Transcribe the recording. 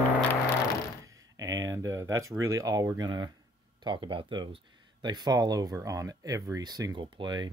And that's really all we're going to talk about those. They fall over on every single play.